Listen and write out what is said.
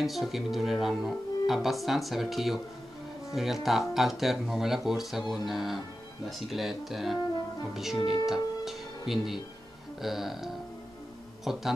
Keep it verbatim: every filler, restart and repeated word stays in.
Penso che mi dureranno abbastanza, perché io in realtà alterno la corsa con la cyclette o bicicletta, quindi eh, ottanta.